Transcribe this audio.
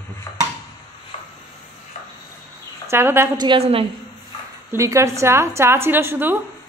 চাটা দেখো ঠিক আছে নাই, লিকার চা, চা ছিল শুধু।